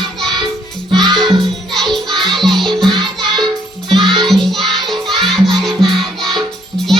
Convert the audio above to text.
हा उंच हिमालय माझा, हा विशाल सागर माझा.